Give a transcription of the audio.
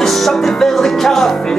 Des chopes, des verres, des carafes et